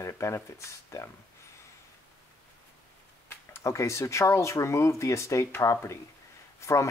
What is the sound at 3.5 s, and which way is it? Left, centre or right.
Speech, left.